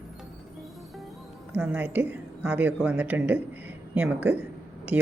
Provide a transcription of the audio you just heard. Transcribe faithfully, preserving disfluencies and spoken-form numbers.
നന്നായിട്ട് ആവിയൊക്കെ വന്നിട്ടുണ്ട്. ഇനി നമുക്ക് തീ